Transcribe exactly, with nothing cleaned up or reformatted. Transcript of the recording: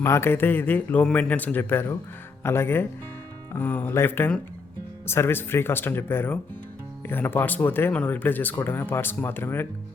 మాకైతే ఇది లో మెయింటెనెన్స్ అని చెప్పారు. అలాగే life time service free cost అని చెప్పారు. ఏదైనా పార్ట్స్ పోతే మనం రిప్లేస్ చేసుకోవడమే, పార్ట్స్కి మాత్రమే.